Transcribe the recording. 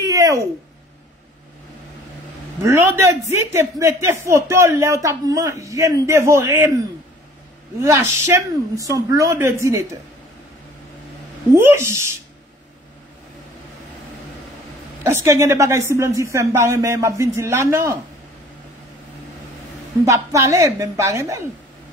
Ou. Blondedy te mete foto lè ou tap manje m, devore m, rache m, son Blondedy. Wouj! Eske gen de bagay si Blondie fè m pa renmen, m ap vin di l la? Non. M pa pale, men m pa renmen l.